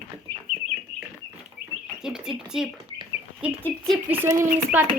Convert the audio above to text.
Тіп-тіп-тіп. Тіп-тіп-тіп, ви сьогодні мені спати.